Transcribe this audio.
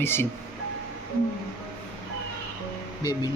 Machine. Baby.